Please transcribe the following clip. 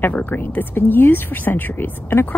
Evergreen that's been used for centuries, and across